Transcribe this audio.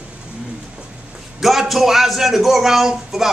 God told Isaiah to go around for about